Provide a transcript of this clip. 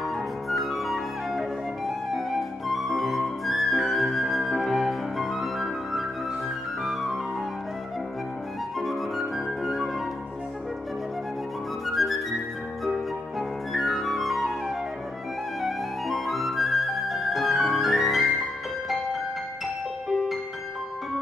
(no speech)